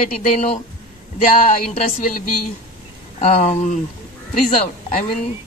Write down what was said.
They know their interest will be preserved. I mean.